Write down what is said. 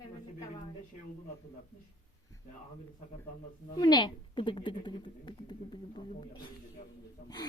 Sebebinin de şey olduğunu hatırlatmış. Yani Ahmet'in sakatlanmasından Bu ne? Gıdı gıdı gıdı gıdı gıdı gıdı gıdı gıdı.